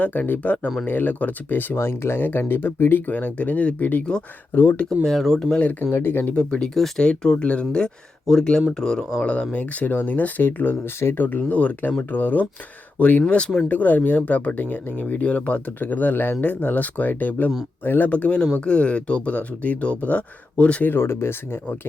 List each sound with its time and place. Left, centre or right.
0.0 s speech: left
1.8 s speech: left
3.1 s speech: left
5.0 s speech: centre
5.5 s speech: left
5.9 s speech: left
6.3 s speech: centre
6.7 s speech: centre
7.0 s speech: centre
9.2 s speech: left
20.8 s speech: left